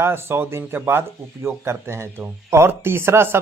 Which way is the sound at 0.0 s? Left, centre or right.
Right.